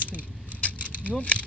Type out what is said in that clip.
یون.